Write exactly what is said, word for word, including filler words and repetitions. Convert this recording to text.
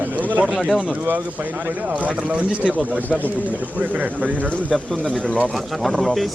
Water అడ్డే ఉన్నారు. పైన పడి ఆ వాటర్ కంజెస్ట్ అయిపోతుంది, అటు పెద్ద. ఎప్పుడు ఇక్కడ పదిహేను అడుగులు డెప్త్ ఉందండి ఇక్కడ లోపల, వాటర్ లోపల.